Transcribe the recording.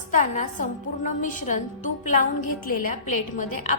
असताना संपूर्ण मिश्रण तूप लावून घेतलेल्या प्लेटमध्ये.